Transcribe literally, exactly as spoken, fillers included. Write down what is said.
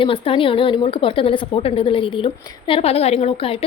മസ്താനിയാണ്, അനുമോൾക്ക് പുറത്ത് നല്ല സപ്പോർട്ട് ഉണ്ട് എന്നുള്ള രീതിയിലും വേറെ പല കാര്യങ്ങളൊക്കെ ആയിട്ട്.